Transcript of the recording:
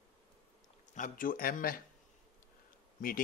अब जो एम है मीटिंग।